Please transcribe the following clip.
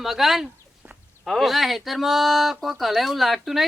મગન, પેલા હેતરમાં કોઈ કલે એવું લાગતું નહીં.